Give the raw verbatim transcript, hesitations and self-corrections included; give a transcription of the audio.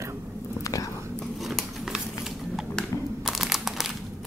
Lemon.